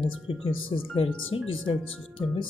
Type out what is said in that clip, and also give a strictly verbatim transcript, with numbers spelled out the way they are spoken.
Bugün sizler için güzel çiftimiz.